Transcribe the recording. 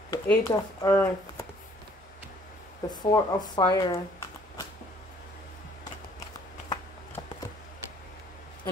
The Eight of Earth, the Four of Fire.